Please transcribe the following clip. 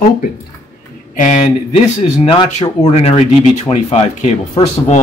Opened. And this is not your ordinary DB25 cable. First of all,